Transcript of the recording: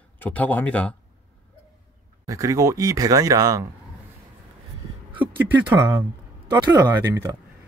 좋다고 합니다. 네, 그리고 이 배관이랑 흡기 필터랑 떨어뜨려 놔야 됩니다.